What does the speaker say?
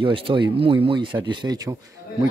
Yo estoy muy, muy satisfecho, muy.